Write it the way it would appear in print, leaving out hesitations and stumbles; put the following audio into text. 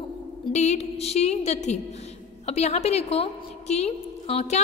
Did she the thief? अब यहाँ पे देखो कि क्या।